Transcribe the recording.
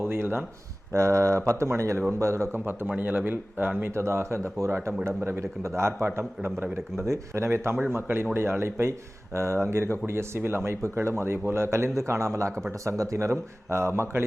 பகுதியில்தான் 10 மணியளவில் 9 தொடக்கம் 10 மணியளவில் அண்மித்ததாக அந்த போராட்டம் இடம்பெறவிருக்கின்றது, ஆர்ப்பாட்டம் இடம்பெறவிருக்கின்றது. எனவே தமிழ் மக்களினுடைய அழைப்பை அங்கிருக்கக்கூடிய சிவில் அமைப்புகளும் அதே போல கலிந்து காணாமல் ஆக்கப்பட்ட சங்கத்தினரும் மக்களின்